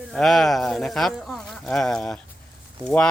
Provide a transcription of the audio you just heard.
นะครับ ออกแล้ว ว้า